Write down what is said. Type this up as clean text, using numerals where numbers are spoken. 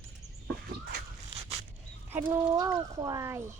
ธนูว่าวควาย